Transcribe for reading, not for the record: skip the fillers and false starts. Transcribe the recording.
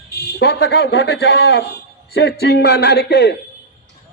গতকাল ঘটে যাওয়া সেই চিংমা নারীকে।